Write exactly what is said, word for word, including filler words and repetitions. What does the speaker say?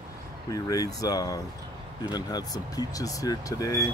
We raise, uh, even had some peaches here today.